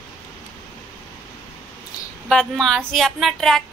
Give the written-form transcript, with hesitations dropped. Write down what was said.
बदमाशी अपना ट्रैक्टर।